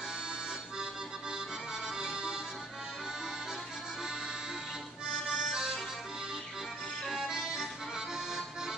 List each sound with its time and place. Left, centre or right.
1.3 s accordion: centre
5.0 s music: centre
7.1 s accordion: centre